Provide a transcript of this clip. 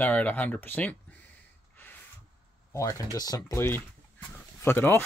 They're at 100%. I can just simply flick it off.